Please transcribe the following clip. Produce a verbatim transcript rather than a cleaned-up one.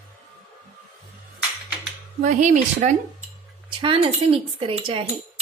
व हे मिश्रण छान असे मिक्स करायचे आहे.